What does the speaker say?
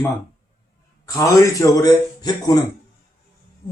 가을 겨울의 백호는.